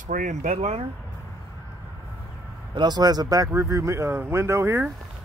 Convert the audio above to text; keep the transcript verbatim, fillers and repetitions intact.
Spray and bed liner. It also has a back rearview uh, window here.